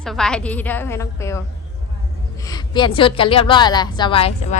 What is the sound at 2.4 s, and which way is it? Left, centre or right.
A woman's voice, centre.